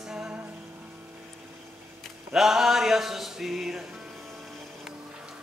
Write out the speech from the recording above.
L'aria sospira.